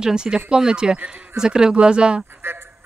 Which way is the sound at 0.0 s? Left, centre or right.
Centre.